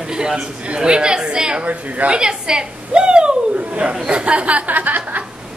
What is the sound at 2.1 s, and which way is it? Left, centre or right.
A woman's voice, centre.